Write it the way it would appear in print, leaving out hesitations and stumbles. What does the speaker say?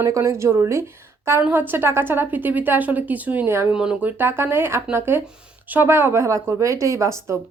অনেক অনেক জরুরি। কারণ হচ্ছে টাকা ছাড়া পৃথিবীতে আসলে কিছুই নেই। আমি মনে করি টাকা নেই আপনাকে সবাই অবহেলা করবে, এটাই বাস্তব।